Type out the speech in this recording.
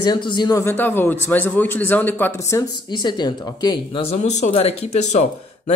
390 volts, mas eu vou utilizar um de 470, ok? Nós vamos soldar aqui, pessoal, na